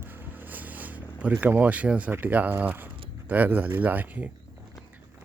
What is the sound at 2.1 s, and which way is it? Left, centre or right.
Speech, right.